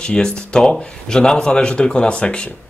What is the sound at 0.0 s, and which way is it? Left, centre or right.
Speech, centre.